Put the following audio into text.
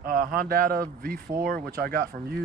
Hondata V4, which I got from you.